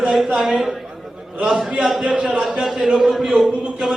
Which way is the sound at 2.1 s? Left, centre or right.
Right.